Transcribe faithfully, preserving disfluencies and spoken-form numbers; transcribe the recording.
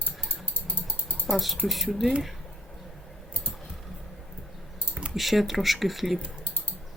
Пасту сюди. І ще трошки хліб.